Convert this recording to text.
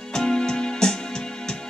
(no speech)